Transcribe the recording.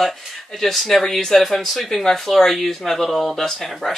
But I just never use that. If I'm sweeping my floor, I use my little dustpan and brush.